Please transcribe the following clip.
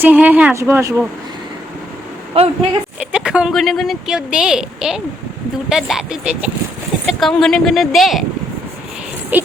হ্যাঁ হ্যাঁ, আসবো আসবো। ও উঠে গেছে। এটা কম গুনে গুনে কেউ দে, এ দুটা দাঁত উঠেছে, এটা কম গুনে গুনে দে।